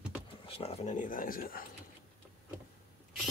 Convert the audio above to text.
It's not having any of that, is it?